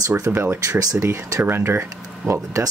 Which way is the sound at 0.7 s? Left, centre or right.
Right.